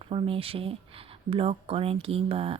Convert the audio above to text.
প্ল্যাটফর্মে এসে ব্লগ করেন কিংবা।